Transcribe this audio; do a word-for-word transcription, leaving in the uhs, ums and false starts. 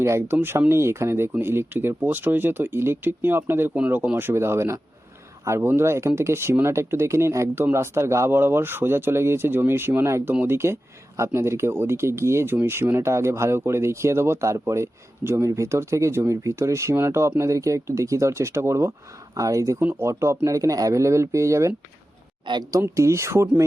একদম সামনেই এখানে দেখুন ইলেকট্রিকের পোস্ট রয়েছে, তো ইলেকট্রিক নিয়েও আপনাদের কোনো রকম অসুবিধা হবে না। আর বন্ধুরা, এখান থেকে সীমানাটা একটু দেখে নিন, একদম রাস্তার গা বরাবর সোজা চলে গিয়েছে জমির সীমানা একদম ওদিকে। আপনাদেরকে ওদিকে গিয়ে জমির সীমানাটা আগে ভালো করে দেখিয়ে দেবো, তারপরে জমির ভেতর থেকে জমির ভিতরের সীমানাটাও আপনাদেরকে একটু দেখিয়ে দেওয়ার চেষ্টা করব। আর এই দেখুন অটো আপনার এখানে অ্যাভেলেবেল পেয়ে যাবেন, একদম তিরিশ ফুট।